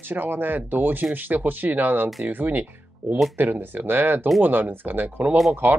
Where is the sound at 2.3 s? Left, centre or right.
Right.